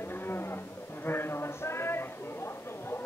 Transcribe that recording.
Very nice.